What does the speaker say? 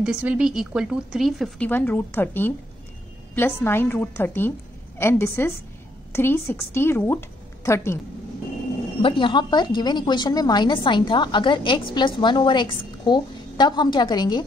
This will be equal to 351 root 13 plus 9 root 13 and this is 360 root 13। But यहाँ पर given equation में minus sign था, अगर x plus 1 over x हो तब हम क्या करेंगे?